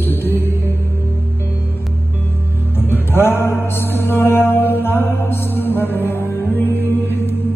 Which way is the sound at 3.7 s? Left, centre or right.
Left.